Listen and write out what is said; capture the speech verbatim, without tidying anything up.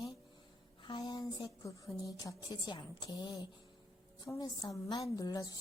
하얀색 부분이 겹치지 않게 속눈썹만 눌러주시면.